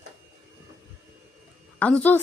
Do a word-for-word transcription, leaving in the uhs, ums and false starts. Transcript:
А ну то.